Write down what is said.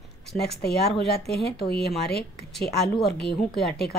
Snacks तैयार हो जाते हैं। तो ये हमारे कच्चे आलू और गेहूं के आटे का।